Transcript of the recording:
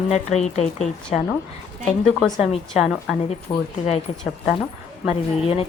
Treat అయితే ఇచ్చాను. ఎందుకోసం ఇచ్చాను అనేది పూర్తిగా అయితే చెప్తాను. మరి వీడియోని.